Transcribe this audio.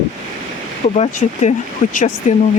Побачити хоч частину.